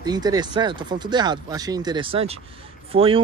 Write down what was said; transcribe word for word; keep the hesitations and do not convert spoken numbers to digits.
Interessante, tô falando tudo errado. Achei interessante foi o